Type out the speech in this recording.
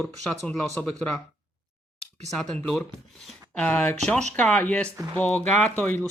Szacun dla osoby, która pisała ten blurb. Książka jest bogato ilustrowana.